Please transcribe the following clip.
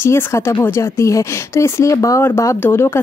चीज़ ख़त्म हो जाती है। तो इसलिए माँ और बाप दोनों का।